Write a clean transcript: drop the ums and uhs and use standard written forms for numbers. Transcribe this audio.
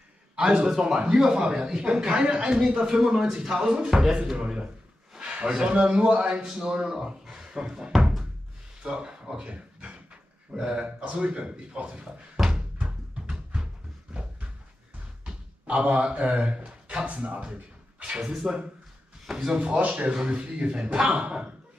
Also, das war mein. Lieber Fabian, ich bin keine 1,95 Meter. Vergesse ich immer wieder. Okay. Sondern nur 1,89. So, okay. Achso, ich brauche den Ball. Aber katzenartig. Was ist das? Wie so ein Frosch, der so eine Fliege fängt. Pam!